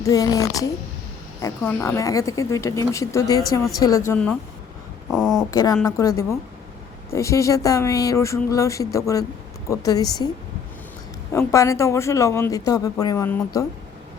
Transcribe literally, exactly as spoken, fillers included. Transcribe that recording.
ধুয়ে নিয়েছি। এখন আমি আগে থেকে দুইটা ডিম সিদ্ধ দিয়েছি আমার ছেলের জন্য, ওকে রান্না করে দেব। তো সেই সাথে আমি রসুনগুলোও সিদ্ধ করে করতে দিছি এবং পানিতে অবশ্যই লবণ দিতে হবে পরিমাণ মতো।